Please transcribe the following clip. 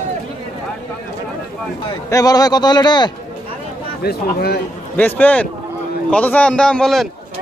এ বড় ভাই কত হলো এটা? বেশ পেন কত চান দাম বলেন?